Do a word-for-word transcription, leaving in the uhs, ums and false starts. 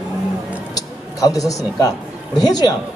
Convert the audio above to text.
가운데 섰으니까 우리 혜주 양.